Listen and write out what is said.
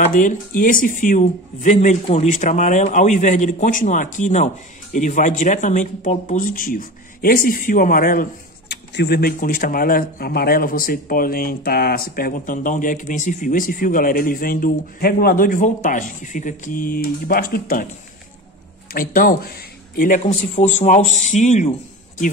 Dele. E esse fio vermelho com listra amarela, ao invés de ele continuar aqui, não, ele vai diretamente para o polo positivo. Esse fio amarelo, fio vermelho com listra amarela, vocês podem estar se perguntando de onde é que vem esse fio. Esse fio, galera, ele vem do regulador de voltagem, que fica aqui debaixo do tanque. Então, ele é como se fosse um auxílio que